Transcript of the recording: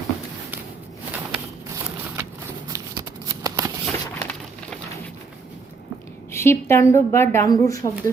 শিবতাণ্ডব বা ডামরুর শব্দ